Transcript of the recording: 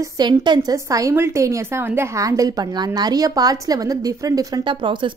சென்டென்ஸை சைமுல்டேனியஸாக வந்து ஹேண்டில் பண்ணலாம். நிறைய பார்ட்ஸில் வந்து டிஃப்ரெண்ட் டிஃப்ரெண்ட்டாக ப்ராசஸ்.